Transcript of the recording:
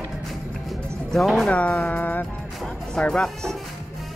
Donut! Starbucks.